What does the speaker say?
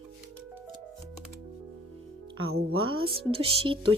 А у вас в душі.